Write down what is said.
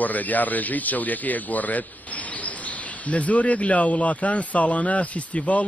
ئەگۆڕێت یا ڕێژەی چەوریەکەی ئەگۆڕێت. لە زۆرێک لە وڵاتان ساڵانە فیستیڤاڵ.